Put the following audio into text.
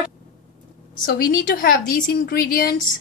So we need to have these ingredients.